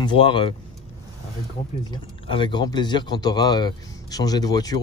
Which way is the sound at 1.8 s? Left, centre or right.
Centre.